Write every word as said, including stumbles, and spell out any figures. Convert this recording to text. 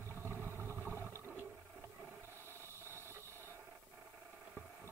(no speech)